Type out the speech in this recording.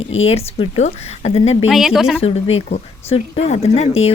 ಏರಿಸ್ಬಿಟ್ಟು ಅದನ್ನು ಬೆಂಕಿಲಿ ಸುಡಬೇಕು. ಸುಟ್ಟು ಅದನ್ನು.